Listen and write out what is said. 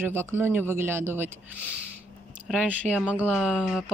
В окно не выглядывать. Раньше я могла.